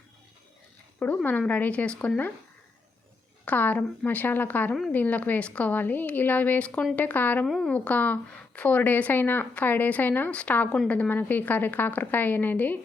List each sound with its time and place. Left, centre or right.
0.9 s speech: left
3.4 s a woman's voice: left
7.4 s speech: centre
7.7 s a woman's voice: left